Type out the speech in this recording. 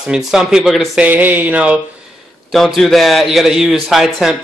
I mean, some people are going to say, hey, you know, don't do that. You got to use high temp